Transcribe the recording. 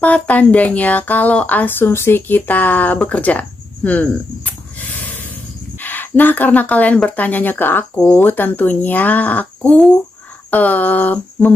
Apa tandanya kalau asumsi kita bekerja? Nah, karena kalian bertanyanya ke aku, tentunya aku